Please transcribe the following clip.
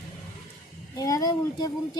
এভাবে উল্টে পুল্টে।